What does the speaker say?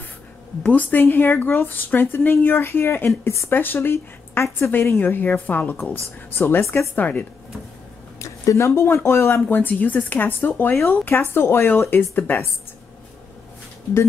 Boosting hair growth, strengthening your hair, and especially activating your hair follicles. So let's get started. The number one oil I'm going to use is castor oil. Castor oil is the best. The